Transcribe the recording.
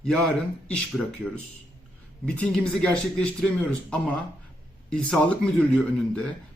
Yarın iş bırakıyoruz. Mitingimizi gerçekleştiremiyoruz ama İl Sağlık Müdürlüğü önünde.